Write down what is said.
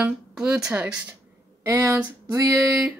Blue text and the